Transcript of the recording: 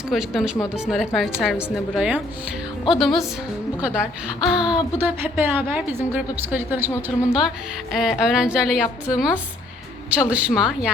Psikolojik danışma odasına, rehberlik servisine buraya. Odamız bu kadar. Aa, bu da hep beraber bizim grupla psikolojik danışma oturumunda öğrencilerle yaptığımız çalışma. Yani.